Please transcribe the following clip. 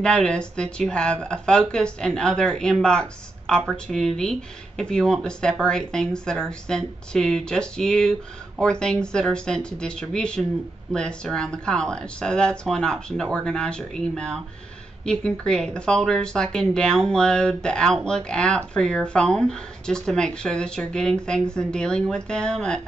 Notice that you have a focused and other inbox opportunity if you want to separate things that are sent to just you or things that are sent to distribution lists around the college. So that's one option to organize your email. You can create the folders, like and download the Outlook app for your phone just to make sure that you're getting things and dealing with them.